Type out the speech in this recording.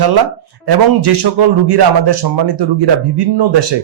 এবং যে সকল রুগীরা, আমাদের সম্মানিত রুগীরা বিভিন্ন দেশে।